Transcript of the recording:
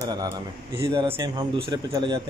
Alarm है। इसी तरह से हम दूसरे पे चले जाते हैं।